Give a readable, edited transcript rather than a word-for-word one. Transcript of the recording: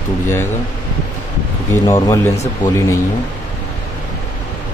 टूट जाएगा, क्योंकि नॉर्मल लेंस है, पोली नहीं है।